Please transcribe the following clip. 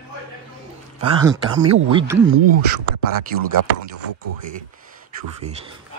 Vai arrancar meu oi do murro. Deixa eu preparar aqui o lugar por onde eu vou correr. Deixa eu ver.